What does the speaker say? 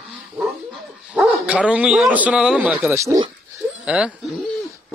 Karong'un yavrusunu alalım mı arkadaşlar? He?